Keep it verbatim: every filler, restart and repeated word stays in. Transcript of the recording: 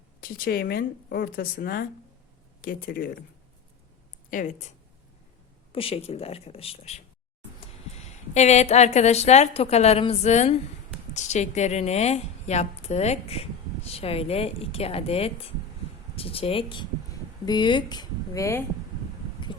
Çiçeğimin ortasına getiriyorum. Evet. Bu şekilde arkadaşlar. Evet arkadaşlar, tokalarımızın çiçeklerini yaptık. Şöyle iki adet çiçek, büyük ve